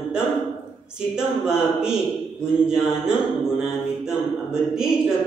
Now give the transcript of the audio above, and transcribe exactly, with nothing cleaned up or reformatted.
સ્થિતમ વાપી ભુંજાનમ ગુણાન્વિતમ. આ બધી જ.